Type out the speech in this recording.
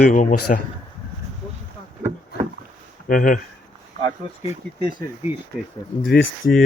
Дивимося. Ага. А тут скільки тисяч? 200 тисяч. 200.